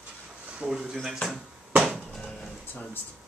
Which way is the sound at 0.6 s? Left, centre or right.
Centre.